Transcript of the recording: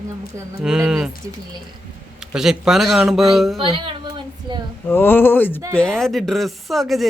നമുക്ക് ഒന്നും കൂടെ ബെസ്റ്റ് ഫീൽ ചെയ്യും. പക്ഷെ ഇപ്പാനെ കാണുമ്പോ ഇപ്പാനെ കാണുമ്പോ മനസ്സിലാവും. ഓ, പാന്റ് ഡ്രസ്സൊക്കെ.